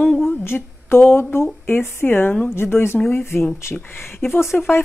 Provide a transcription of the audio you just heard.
De todo esse ano de 2020. E você vai